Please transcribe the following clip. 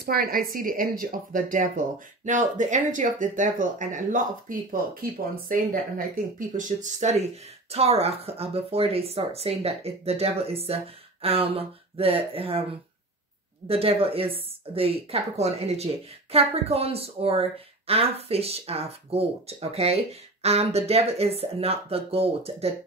I see the energy of the devil. Now, the energy of the devil, and a lot of people keep on saying that, and I think people should study Tarot before they start saying that the devil is the devil is the Capricorn energy. Capricorns are half fish, half goat, okay? The devil is not the goat. The